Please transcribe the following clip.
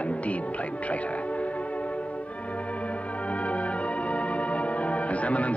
Indeed played traitor. His Eminence.